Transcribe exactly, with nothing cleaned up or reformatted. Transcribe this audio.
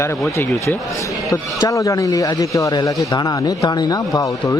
પહોંચી ગયું છે. તો ચાલો જાણી લઈએ આજે કેવા રહેલા છે ધાણા અને ધાણીના ભાવ. તો.